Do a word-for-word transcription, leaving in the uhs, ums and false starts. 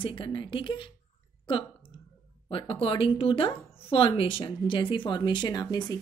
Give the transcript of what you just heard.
से करना है, ठीक है, क। और according to the formation, जैसी फॉर्मेशन आपने सीखी।